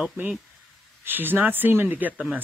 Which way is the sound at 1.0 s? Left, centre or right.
Right.